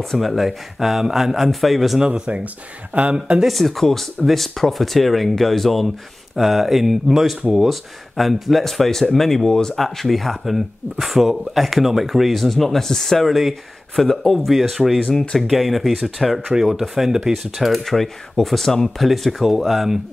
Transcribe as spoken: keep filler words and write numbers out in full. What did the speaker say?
Ultimately, um, and, and favours and other things. Um, and this is, of course, this profiteering goes on uh, in most wars, and let's face it, many wars actually happen for economic reasons, not necessarily for the obvious reason to gain a piece of territory or defend a piece of territory or for some political um,